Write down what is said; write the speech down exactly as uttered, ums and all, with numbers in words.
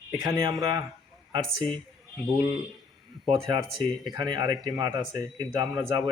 এখানে আমরা হাঁটছি, ভুল পথে হাঁটছি। এখানে আরেকটি মাঠ আছে, কিন্তু আমরা যাব।